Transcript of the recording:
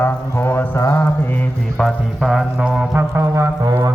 Saṅgho sāmīcipaṭipanno bhagavato